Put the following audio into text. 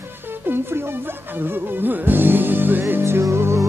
Un frío dardo en mi pecho.